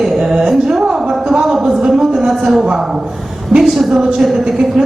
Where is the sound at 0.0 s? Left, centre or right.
Centre.